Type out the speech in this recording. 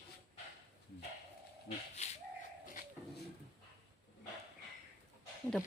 এটা।